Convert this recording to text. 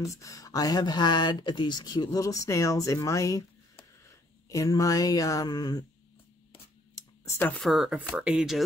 I have had these cute little snails in my stuff for ages.